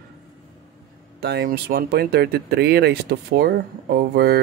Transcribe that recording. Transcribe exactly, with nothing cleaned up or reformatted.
times one point three three raised to four over.